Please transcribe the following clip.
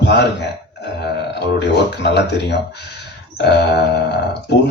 பாருங்க, அவருடைய ஒர்க் நல்லா தெரியும். பூர்ண.